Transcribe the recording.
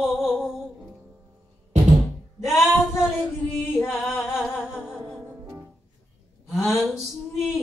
Dad alegría a los niños.